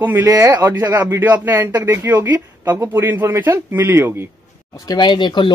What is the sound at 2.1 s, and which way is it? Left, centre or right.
A man's voice, right.